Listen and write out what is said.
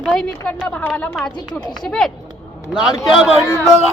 बहिणीकडनं भावाला माझी छोटीशी भेट. लाडक्या बहिणींना.